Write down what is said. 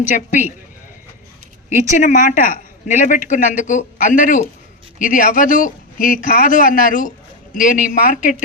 చెప్పి ఇచ్చిన మాట నిలబెట్టుకున్నందుకు అందరూ ఇది అవ్వదు, ఇది కాదు అన్నారు. నేను ఈ మార్కెట్.